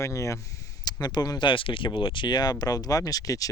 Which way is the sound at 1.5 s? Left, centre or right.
Left.